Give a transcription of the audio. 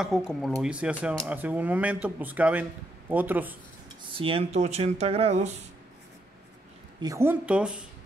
Como lo hice hace un momento, pues caben otros 180 grados y juntos.